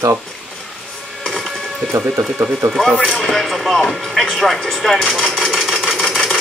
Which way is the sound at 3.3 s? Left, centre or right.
Centre.